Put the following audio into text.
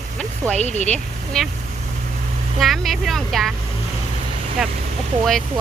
มันสวยดีเด้เนี่ย งามแม่พี่น้องจ๋า แบบโอ้โหสวย